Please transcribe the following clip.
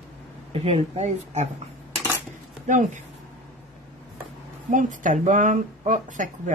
Je le pèse avant. Donc, mon petit album a sa couverture.